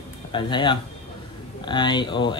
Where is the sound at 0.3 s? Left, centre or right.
Centre.